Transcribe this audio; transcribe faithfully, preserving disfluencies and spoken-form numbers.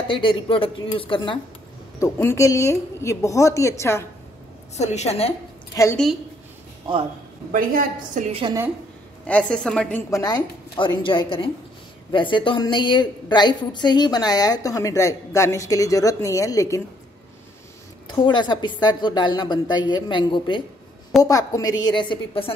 Dairy product use करना, तो उनके लिए ये बहुत ही अच्छा सोल्यूशन है, हेल्दी और बढ़िया सोल्यूशन है। ऐसे समर ड्रिंक बनाएं और एंजॉय करें। वैसे तो हमने ये ड्राई फ्रूट से ही बनाया है, तो हमें ड्राई गार्निश के लिए ज़रूरत नहीं है, लेकिन थोड़ा सा पिस्ता तो डालना बनता ही है मैंगो पे। होप आपको मेरी ये रेसिपी पसंद।